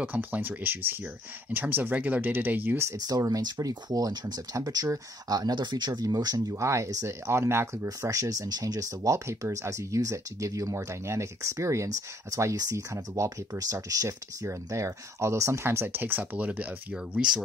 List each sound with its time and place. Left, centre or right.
0.0 s speech: right
3.1 s speech: right
4.6 s speech: right
5.4 s speech: right
6.5 s speech: right
14.0 s speech: right; by 17.4 s centre